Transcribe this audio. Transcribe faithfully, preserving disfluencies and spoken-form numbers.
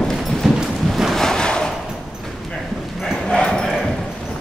Come here, come here, come here, come here.